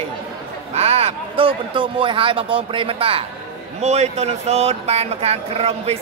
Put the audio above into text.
បាទ ទូបន្ទុមួយហើយបងប្អូនប្រិយមិត្ត បាទ 1-0 បានមកខាងក្រុមវិ